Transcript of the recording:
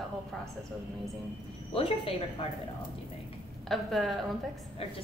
That whole process was amazing. What was your favorite part of it all, do you think? Of the Olympics? Or just